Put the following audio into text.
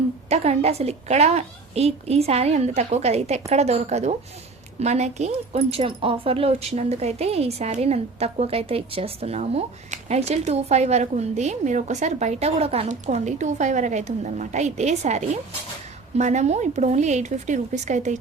ఇంతకంటే అసలు ఇక్కడ ఈ శారీ అంత తక్కువ అయితే ఎక్కడ దొరకదు. మనకి కొంచెం ఆఫర్లో వచ్చినందుకైతే ఈ శారీని అంత తక్కువకైతే ఇచ్చేస్తున్నాము. యాక్చువల్ 25 వరకు ఉంది. మీరు ఒకసారి బయట కూడా కనుక్కోండి, 25 వరకు అయితే ఉందన్నమాట. ఇదే శారీ మనము ఇప్పుడు ఓన్లీ 850 రూపీస్కి అయితే.